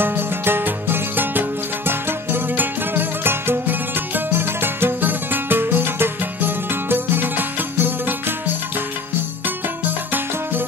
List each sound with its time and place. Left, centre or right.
0.0 s music: right
9.8 s music: right